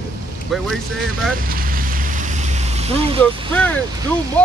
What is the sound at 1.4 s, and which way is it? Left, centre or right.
Vehicle, right.